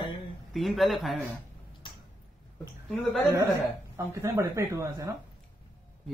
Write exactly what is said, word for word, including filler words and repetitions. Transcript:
तीन पहले खाए हुए हैं। तुमने तो पहले भी खाया। हम कितने बड़े पेट हुए हैं ना।